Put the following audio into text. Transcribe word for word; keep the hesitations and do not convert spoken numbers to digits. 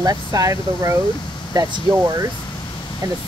Left side of the road, that's yours, and the